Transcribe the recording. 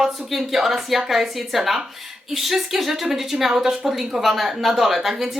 Sukienki oraz jaka jest jej cena. I wszystkie rzeczy będziecie miały też podlinkowane na dole, tak więc